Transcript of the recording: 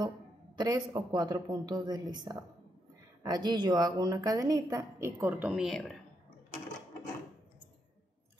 3 o 4 puntos deslizados. Allí yo hago una cadenita y corto mi hebra.